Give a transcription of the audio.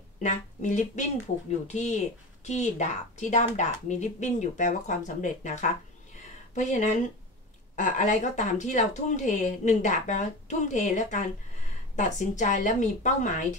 นะมีริบบิ้นผูกอยู่ที่ดาบที่ด้ามดาบมีริบบิ้นอยู่แปลว่าความสำเร็จนะคะ เพราะฉะนั้น อะไรก็ตามที่เราทุ่มเทหนึ่งดาบแปลว่าทุ่มเทและการ ตัดสินใจและมีเป้าหมาย